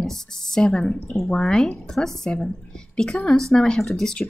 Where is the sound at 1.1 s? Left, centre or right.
Centre.